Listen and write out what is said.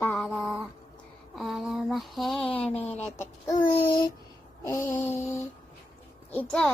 이제.